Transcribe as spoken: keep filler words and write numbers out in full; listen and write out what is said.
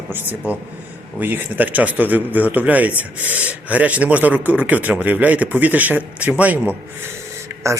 Бо їх не так часто ви- виготовляється. Гаряче не можна руки, руки втримати. Уявляєте, повітря ще тримаємо, а.